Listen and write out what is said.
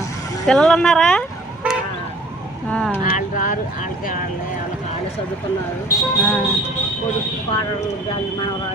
పిల్లలు ఉన్నారా? వాళ్ళు రారు, వాళ్ళకి వాళ్ళు చదువుకున్నారు. కొడుకు కోడళ్ళు వాళ్ళు మనవరాళ్ళు.